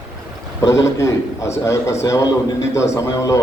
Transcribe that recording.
ప్రజలకి ఆ యొక్క సేవలు నిర్ణీత సమయంలో.